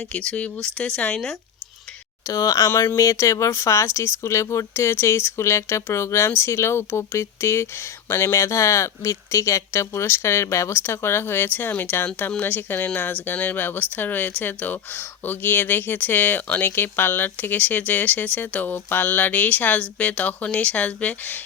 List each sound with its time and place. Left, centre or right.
0.2 s speech: left
2.3 s speech: left